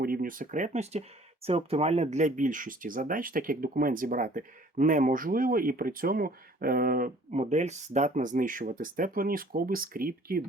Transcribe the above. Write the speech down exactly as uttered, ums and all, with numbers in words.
Рівню секретності. Це оптимально для більшості задач, так як документ зібрати неможливо, і при цьому е, модель здатна знищувати степлерні скоби, скріпки.